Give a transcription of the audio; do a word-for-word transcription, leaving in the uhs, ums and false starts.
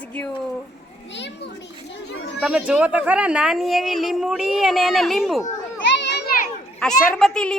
ગયું. તમે જુઓ તો ખરા, નાની એવી લીંબુડી અને એને લીંબુ, આ શરબતી.